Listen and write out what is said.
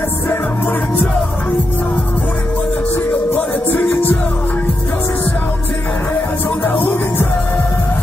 우리 먼저 찍어버려 특이점. 역시 샤우팅을 해야 존나 후기죠.